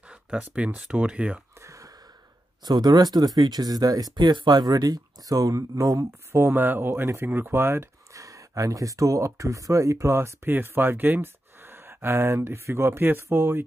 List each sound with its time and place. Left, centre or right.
0.1 s speech: centre
1.6 s a sound: right
2.6 s speech: right
6.3 s speech: right
8.1 s speech: right